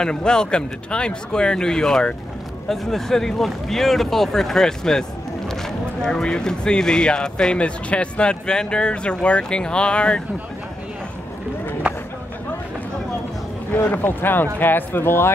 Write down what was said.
And welcome to Times Square, New York. Doesn't the city look beautiful for Christmas? Here you can see the famous chestnut vendors are working hard. Beautiful town, cast of the